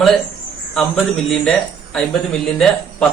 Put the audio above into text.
നമ്മള് 50 മില്ലിന്റെ 50 മില്ലിന്റെ.